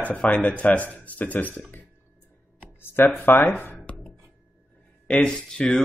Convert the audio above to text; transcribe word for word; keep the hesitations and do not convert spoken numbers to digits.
To find the test statistic. Step five is to